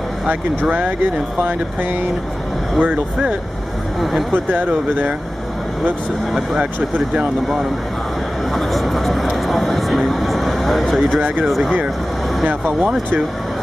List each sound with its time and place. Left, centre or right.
2.8 s speech: right
8.5 s a sound: centre
11.4 s speech: centre